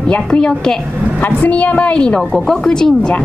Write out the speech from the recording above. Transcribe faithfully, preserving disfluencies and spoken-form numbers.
厄除け初宮参りの護国神社。